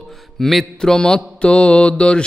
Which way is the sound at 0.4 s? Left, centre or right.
Centre.